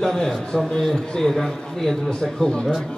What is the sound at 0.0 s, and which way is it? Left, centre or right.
A man's voice, centre.